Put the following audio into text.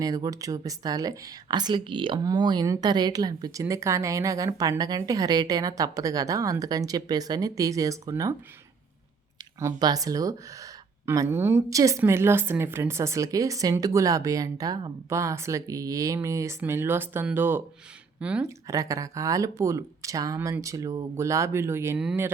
అనేది కూడా చూపిస్తాలే. అసలుకి అమ్మో! ఇంత రేట్లు అనిపించింది. కానీ అయినా కానీ పండగంటే రేట్ అయినా తప్పదు కదా! అందుకని చెప్పేసి అని తీసేసుకున్నాం. అబ్బా! అసలు మంచి స్మెల్ వస్తున్నాయి ఫ్రెండ్స్. అసలుకి సెంటు గులాబీ అంట. అబ్బా! అసలుకి ఏమి స్మెల్ వస్తుందో. రకరకాల పూలు, చామంతులు, గులాబీలు ఎన్ని.